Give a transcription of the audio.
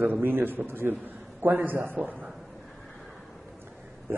Predominio, explotación. ¿Cuál es la forma?